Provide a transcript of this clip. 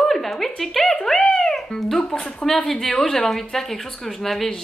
Bah oui, ticket, oui. Donc pour cette première vidéo, j'avais envie de faire quelque chose que je n'avais